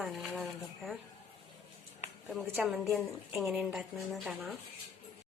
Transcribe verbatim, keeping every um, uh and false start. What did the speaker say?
സാധനങ്ങളാണ് ഇതൊക്കെ. അപ്പം നമുക്ക് ചമ്മന്തി എങ്ങനെ ഉണ്ടാക്കണമെന്ന് കാണാം.